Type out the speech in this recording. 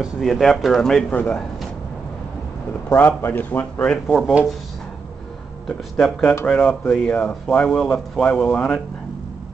This is the adapter I made for the prop. I just went right at 4 bolts, took a step cut right off the flywheel, left the flywheel on it.